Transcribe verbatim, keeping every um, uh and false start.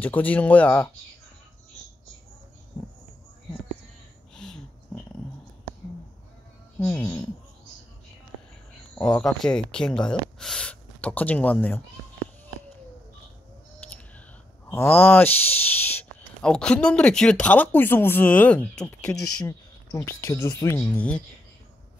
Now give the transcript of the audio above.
언제 커지는 거야? 음. 어, 아까 걔, 걔인가요? 더 커진 것 같네요. 아씨. 아, 큰 놈들의 길을 다 막고 있어, 무슨. 좀 비켜주심, 좀 비켜줄 수 있니?